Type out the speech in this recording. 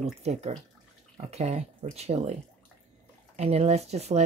Thicker, okay, for chili. And then let's just let